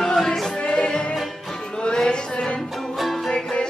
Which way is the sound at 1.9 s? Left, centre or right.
Centre.